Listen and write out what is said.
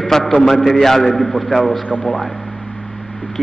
Il fatto materiale di portare lo scapolare, perché